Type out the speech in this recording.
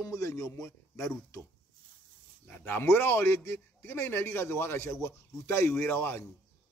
Mũthenya ũmwe na Ruto. Na ndamwĩra o rĩngĩ, tiganai na Rigathĩ wa Gachagua, rutai wĩra wanyu.